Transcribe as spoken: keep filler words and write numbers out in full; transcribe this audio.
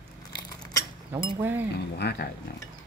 Nóng quá. Quá trời nóng.